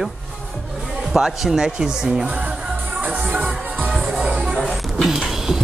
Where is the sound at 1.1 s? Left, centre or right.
Centre.